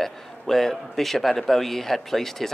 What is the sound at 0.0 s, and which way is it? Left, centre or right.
A man's voice, centre.